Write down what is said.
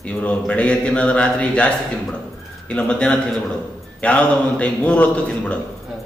ಇವರು ಬೆಳಗ್ಗೆ ತಿನ್ನೋದು ರಾತ್ರಿ ಜಾಸ್ತಿ ತಿಂದ್ಬಿಡೋದು, ಇಲ್ಲ ಮಧ್ಯಾಹ್ನ ತಿಂದ್ಬಿಡೋದು, ಯಾವುದೋ ಒಂದು ಟೈಮ್ 3 ಹೊತ್ತು ತಿಂದ್ಬಿಡೋದು.